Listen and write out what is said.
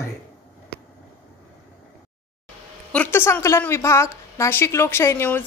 आहे. वृत्तसंकलन विभाग, नाशिक लोकशाही न्यूज.